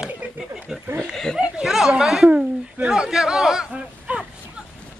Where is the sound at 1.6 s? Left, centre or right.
Centre.